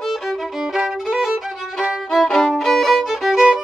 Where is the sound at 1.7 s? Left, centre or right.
Centre.